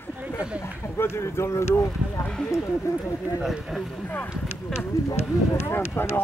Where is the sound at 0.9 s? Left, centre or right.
Left.